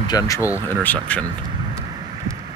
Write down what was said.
Tangential intersection.